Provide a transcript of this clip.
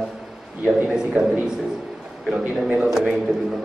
y ya tiene cicatrices, pero tiene menos de 20 litros.